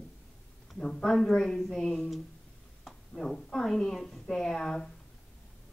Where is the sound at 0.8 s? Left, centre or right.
Centre.